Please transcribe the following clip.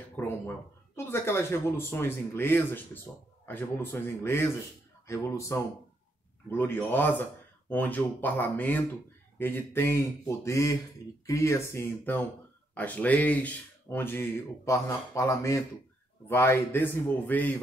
Cromwell. Todas aquelas revoluções inglesas, pessoal, as revoluções inglesas, a Revolução Gloriosa, onde o parlamento ele tem poder, ele cria-se então as leis, onde o parlamento vai desenvolver e